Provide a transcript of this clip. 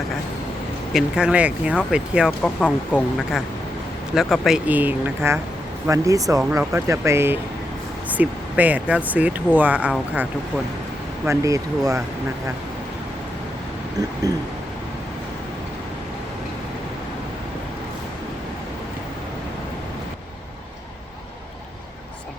นะคะ เป็นครั้งแรกที่เขาไปเที่ยวก็ฮ่องกงนะคะ แล้วก็ไปเองนะคะ วันที่2เราก็จะไป 18ก็ซื้อทัวร์เอาค่ะทุกคน one day tour นะคะ